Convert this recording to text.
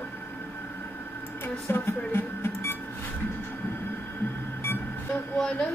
I saw Freddy. Well, I know.